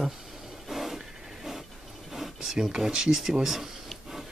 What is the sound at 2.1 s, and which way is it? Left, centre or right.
Speech, centre.